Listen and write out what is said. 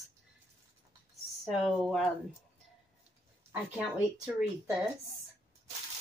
So I can't wait to read this.